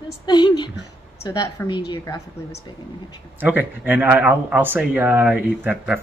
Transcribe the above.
This thing. So that for me geographically was big in New Hampshire. Okay, and I'll say that.